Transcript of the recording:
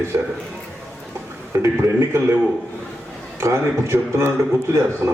చేశారు. అంటే ఇప్పుడు ఎన్నికలు లేవు, కానీ ఇప్పుడు చెప్తున్నానంటే గుర్తు చేస్తున్నా.